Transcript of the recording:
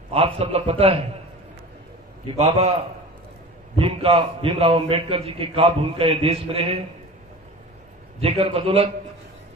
आप सब ला पता है कि बाबा भीमराव अंबेडकर जी के का भूमिका ये देश में रहे, जेकर बदौलत।